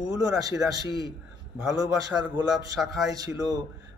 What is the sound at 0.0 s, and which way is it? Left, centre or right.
Speech, centre.